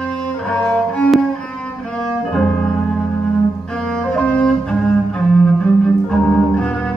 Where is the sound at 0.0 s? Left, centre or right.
Centre.